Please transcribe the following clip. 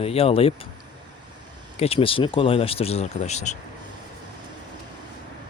Yağlayıp geçmesini kolaylaştıracağız arkadaşlar.